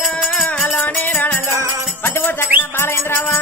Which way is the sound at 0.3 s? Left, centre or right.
Left.